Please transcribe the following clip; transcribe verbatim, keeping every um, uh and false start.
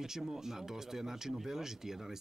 Mi ćemo na dostojan način obeležiti jedanaesti.